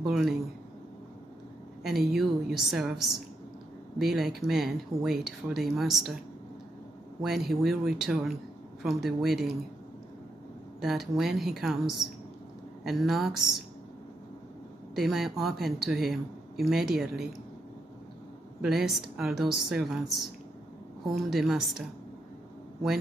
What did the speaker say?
Burning. And you yourselves be like men who wait for their master when he will return from the wedding, that when he comes and knocks, they might open to him immediately. Blessed are those servants whom the master, when